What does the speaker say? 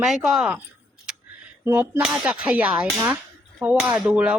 ไม่ก็ งบน่าจะขยายนะ เพราะว่าดูแล้ว